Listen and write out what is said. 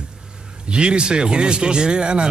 Γύρισε γνωστός. Κυρίες και κύριοι, ένα.